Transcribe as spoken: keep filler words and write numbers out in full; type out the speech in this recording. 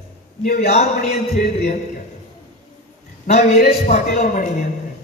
ನೀವು ಯಾರ ಮಣಿ ಅಂತ ಹೇಳಿದ್ರಿ ಅಂತ ಕೇಳ್ತಾರೆ. ನಾವು ವೀರೇಶ್ ಪಾಟೀಲ್ ಅವ್ರ ಮಣಿ ಅಂತ.